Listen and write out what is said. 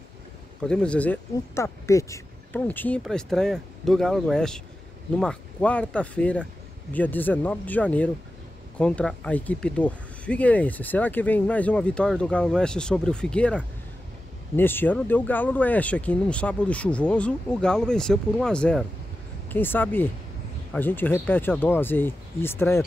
Podemos dizer um tapete prontinho para a estreia do Galo do Oeste numa quarta-feira, dia 19 de janeiro, contra a equipe do Figueirense. Será que vem mais uma vitória do Galo do Oeste sobre o Figueira? Neste ano deu Galo do Oeste aqui num sábado chuvoso, o Galo venceu por 1 a 0. Quem sabe a gente repete a dose aí e estreia.